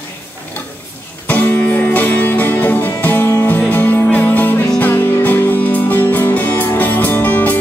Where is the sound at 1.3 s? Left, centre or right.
Left.